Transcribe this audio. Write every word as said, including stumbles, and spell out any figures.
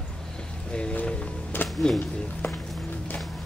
Eh, niente.